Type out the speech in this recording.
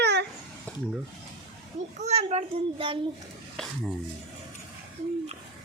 ఇంకా? ముక్కు కనపడుతుంది దాని ముక్కు.